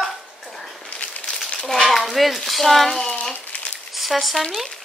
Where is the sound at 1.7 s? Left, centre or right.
Centre.